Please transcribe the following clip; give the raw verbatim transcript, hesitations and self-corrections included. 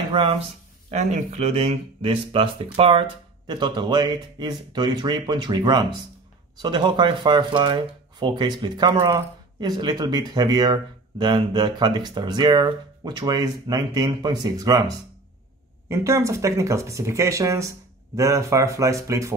Grams, and including this plastic part, the total weight is thirty-three point three grams. So the Hawkeye Firefly four K split camera is a little bit heavier than the Caddx Tarsier, which weighs nineteen point six grams. In terms of technical specifications, the Firefly Split four